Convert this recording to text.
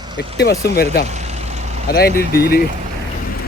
8 ബസ്സും വരുതാ, അതാ എന്റെ ഒരു ഡീല്.